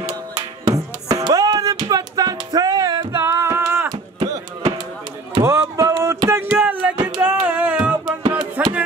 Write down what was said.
باہر پتاسے دا، او بہوں چنگا لگدا اے، او بندہ سجناں۔